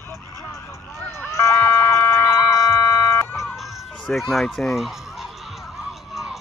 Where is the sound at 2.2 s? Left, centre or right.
Left.